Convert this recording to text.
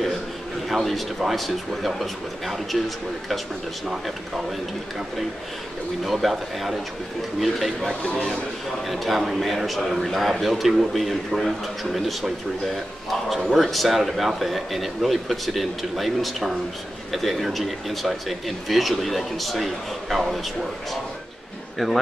And how these devices will help us with outages where the customer does not have to call into the company, that we know about the outage, we can communicate back to them in a timely manner, so their reliability will be improved tremendously through that. So we're excited about that, and it really puts it into layman's terms at the Energy Insights, and visually they can see how all this works.